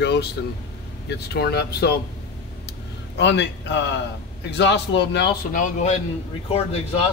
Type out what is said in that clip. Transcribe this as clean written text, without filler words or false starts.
Ghost and gets torn up. So on the exhaust lobe now, so now we'll go ahead and record the exhaust.